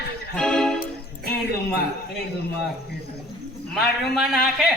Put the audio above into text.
ए रुमा, ए रुमा. मार रुमा ना के।